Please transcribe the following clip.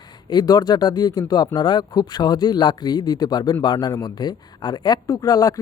এই দরজাটা দিয়ে কিন্তু আপনারা খুব সহজেই লাকড়ি দিতে পারবেন বার্নারের মধ্যে। আর এক টুকরা লাকড়ি।